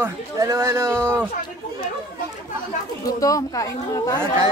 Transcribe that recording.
Hello, hello. Gutom, kain muna tayo. Kain.